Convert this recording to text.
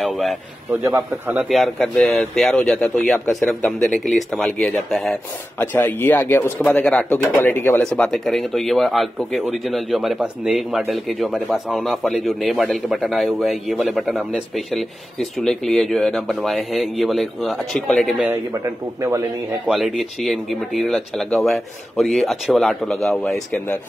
हुआ है। तो जब आपका खाना तैयार हो जाता है तो ये आपका सिर्फ दम देने के लिए इस्तेमाल किया जाता है। अच्छा, ये आ गया। उसके बाद अगर ऑटो की क्वालिटी के हवाले से बातें करेंगे तो ये ऑटो के ओरिजिनल जो हमारे पास नए मॉडल के जो हमारे पास ऑन ऑफ वाले जो नए मॉडल के बटन आए हुए हैं, ये वाले बटन हमने स्पेशल इस चूल्हे के लिए जो है ना बनवाए हैं। ये वाले अच्छी क्वालिटी में है, ये बटन टूटने वाले नहीं है, क्वालिटी अच्छी है इनकी, मटीरियल अच्छा लगा हुआ है और ये अच्छे वाला ऑटो लगा हुआ है इसके अंदर।